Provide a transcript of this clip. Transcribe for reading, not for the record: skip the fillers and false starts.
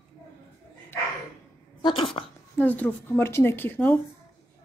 Na zdrówko. Na zdrówko. Marcinek kichnął.